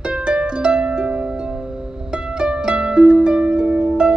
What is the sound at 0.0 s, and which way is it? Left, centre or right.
Harp, centre.